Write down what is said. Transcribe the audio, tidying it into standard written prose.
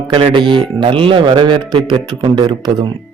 மக்களிடையே நல்ல வரவேற்பை பெற்றுக் கொண்டிருப்பதும்.